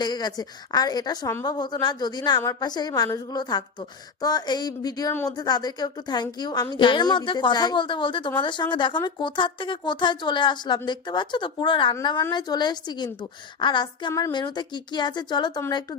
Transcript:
লেগে গেছে। আর এটা সম্ভব হতো না যদি না আমার পাশে এই মানুষগুলো থাকতো। তো এই ভিডিওর মধ্যে তাদেরকে একটু thank you আমি এর মধ্যে কথা বলতে বলতে তোমাদের সঙ্গে দেখো আমি কোথার থেকে কোথায় চলে আসলাম, দেখতে পাচ্ছ তো? পুরো রান্না বান্নায় চলে এসেছি কিন্তু। আর আজকে আমার মেনুতে কি কি আছে চলো তোমরা একটু।